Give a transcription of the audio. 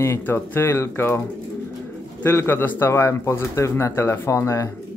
To tylko dostawałem pozytywne telefony.